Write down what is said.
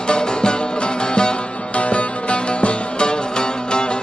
(no speech)